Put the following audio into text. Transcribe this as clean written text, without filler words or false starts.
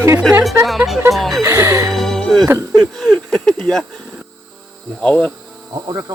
เอา เอา